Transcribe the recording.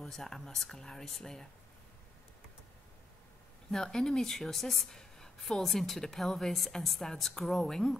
And muscularis layer. Now, endometriosis falls into the pelvis and starts growing.